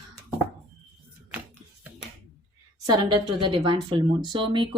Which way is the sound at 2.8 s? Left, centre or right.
Centre.